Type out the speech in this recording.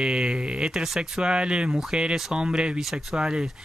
Heterosexuales, mujeres, hombres, bisexuales.